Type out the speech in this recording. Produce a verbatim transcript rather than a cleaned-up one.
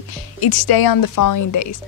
each day on the following days.